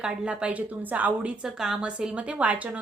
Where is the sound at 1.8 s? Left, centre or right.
Right.